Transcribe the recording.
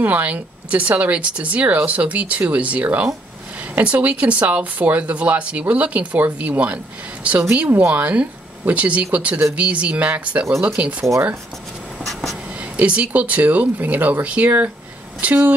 Line decelerates to 0, so V2 is 0. And so we can solve for the velocity we're looking for, V1. So V1, which is equal to the VZ max that we're looking for, is equal to, bring it over here, 2